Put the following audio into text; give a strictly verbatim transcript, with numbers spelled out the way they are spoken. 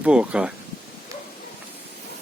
Бока.